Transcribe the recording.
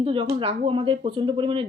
কিন্তু যখন রাহু আমাদের প্রচণ্ড পরিমাণে